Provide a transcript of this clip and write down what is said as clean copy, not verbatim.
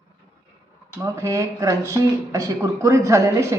मग हे क्रंची असे कुरकुरीत झालेले.